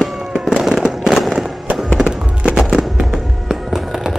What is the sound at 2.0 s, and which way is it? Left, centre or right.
Music, right.